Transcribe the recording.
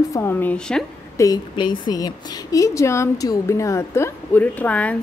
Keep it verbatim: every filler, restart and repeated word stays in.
Formation take place ചെയ്യും. ഈ germ ട്യൂബിനകത്ത് ഒരു ട്രാൻസ്.